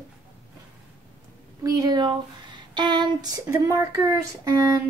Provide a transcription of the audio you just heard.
Bleed it all. And the markers and